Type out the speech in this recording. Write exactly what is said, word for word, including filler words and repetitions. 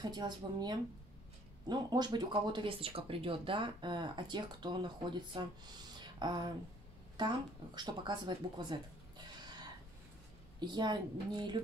Хотелось бы мне, ну, может быть, у кого-то весточка придет, да, э, о тех, кто находится э, там, что показывает буква Z. Я не люблю.